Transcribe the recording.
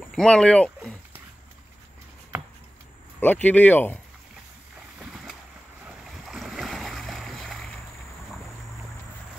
Come on, Leo. Lucky Leo.